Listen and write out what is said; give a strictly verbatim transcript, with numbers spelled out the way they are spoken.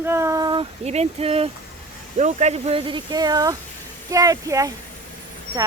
거 이벤트 요거까지 보여드릴게요. 깨알피알. 자.